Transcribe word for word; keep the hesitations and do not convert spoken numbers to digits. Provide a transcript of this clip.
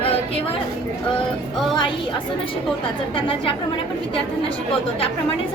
केवळ अ, अ आई असं न शिकवता जर त्यांना ज्याप्रमाणे आपण विद्यार्थ्यांना शिकवतो त्याप्रमाणे.